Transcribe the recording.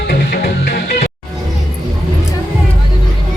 (no speech)